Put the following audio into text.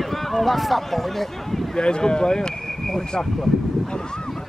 Oh, that's that ball, isn't it? Yeah, he's a good player. Good tackler.